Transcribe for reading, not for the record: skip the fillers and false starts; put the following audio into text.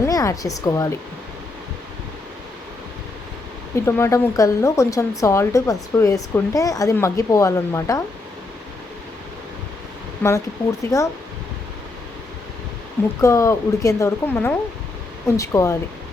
Add చేసుకోవాలి. ఈ tomato ముక్కల్లో కొంచెం సాల్ట్, పసుపు వేసుకుంటే అది మగ్గిపోవాలన్నమాట. మనకి పూర్తిగా ముక్క ఉడికేంత వరకు మనం ఉంచుకోవాలి.